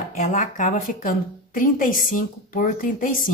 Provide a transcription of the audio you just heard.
Ela acaba ficando 35 por 35.